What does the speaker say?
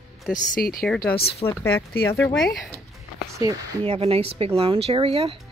This seat here does flip back the other way. See, you have a nice big lounge area.